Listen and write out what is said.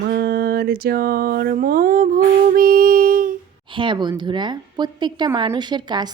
আমার জন্মভূমি। হ্যাঁ বন্ধুরা, প্রত্যেকটা মানুষের কাছ।